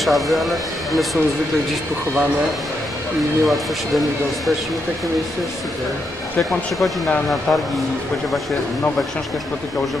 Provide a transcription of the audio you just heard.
Warszawy, ale one są zwykle gdzieś pochowane i niełatwo się do nich dostać i takie miejsce jest super. Czy jak pan przychodzi na targi i spodziewa się nowe książki, spotyka używane